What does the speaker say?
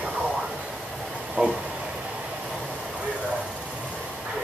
Oh.